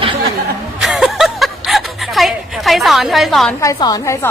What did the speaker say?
ใครสอน ใครสอน ใครสอน ใครสอน